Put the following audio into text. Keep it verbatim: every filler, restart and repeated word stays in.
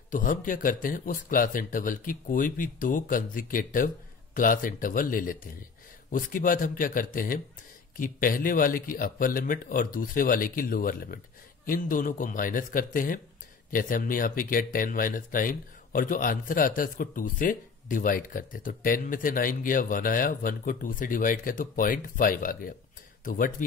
तो हम क्या करते हैं, उस क्लास इंटरवल की कोई भी दो consecutive class interval ले लेते हैं। उसके बाद हम क्या करते हैं कि पहले वाले की अपर लिमिट और दूसरे वाले की लोअर लिमिट, इन दोनों को माइनस करते हैं। जैसे हमने यहाँ पे किया ten minus nine, और जो आंसर आता है उसको टू से डिवाइड करते हैं। तो टेन में से नाइन गया, वन आया, वन को टू से डिवाइड किया तो पॉइंट फाइव आ गया। तो what we